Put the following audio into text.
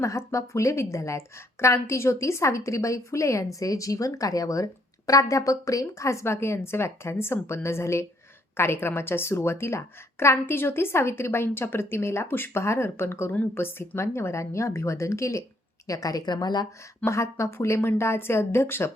महात्मा फुले विद्यालयात क्रांतीज्योती सावित्रीबाई फुले यांचे जीवन कार्यावर प्राध्यापक प्रेम खासबागे यांचे व्याख्यान संपन्न झाले. कार्यक्रमाच्या सुरुवातीला क्रांतीज्योती सावित्रीबाईंच्या प्रतिमेला पुष्पहार अर्पण करून उपस्थित मान्यवरांनी अभिवादन केले. या कार्यक्रमाला महात्मा फुले मंडळाचे अध्यक्ष.